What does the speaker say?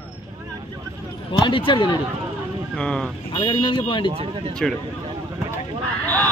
Point ఇచ్చాడు కదా, అలాగడిగినందుకే point ఇచ్చాడు. ఇచ్చాడు.